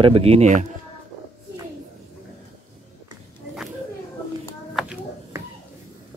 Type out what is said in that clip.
Begini ya.